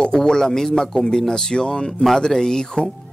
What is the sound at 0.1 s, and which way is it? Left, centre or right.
Speech, centre.